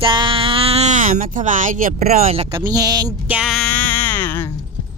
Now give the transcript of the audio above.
จ้า มาถวายเรียบร้อยแล้วก็มีแฮงจ้า